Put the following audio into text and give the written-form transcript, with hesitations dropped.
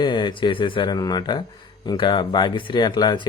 చేసేసారనమాట. ఇంకా భాగ్యశ్రీ అట్లా.